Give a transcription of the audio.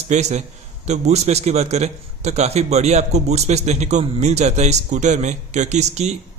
Space है। तो boot space की बात करें तो काफ़ी बढ़िया आपको बूट स्पेस देखने को मिल जाता है इस स्कूटर में, क्योंकि इसकी